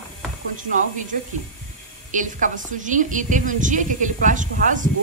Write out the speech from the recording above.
Continuar o vídeo aqui. Ele ficava sujinho e teve um dia que aquele plástico rasgou.